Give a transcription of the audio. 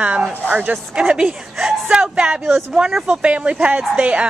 are just going to be so fabulous, wonderful family pets. They